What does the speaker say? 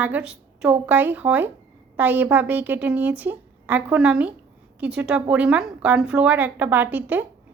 Nuggets চৌকাই হয়, তাই এভাবেই কেটে নিয়েছি। এখন আমি কিছুটা পরিমাণ কর্নফ্লাওয়ার একটা বাটিতে।